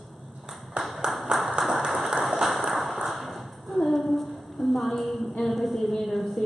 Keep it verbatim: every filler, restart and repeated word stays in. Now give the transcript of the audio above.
Hello, I'm Bonnie, Enterprise Data Manager.